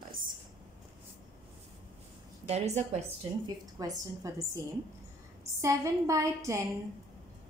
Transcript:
There is a question, fifth question for the same. 7 by 10.